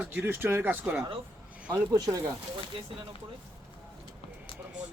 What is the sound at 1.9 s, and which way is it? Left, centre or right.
Speech, right.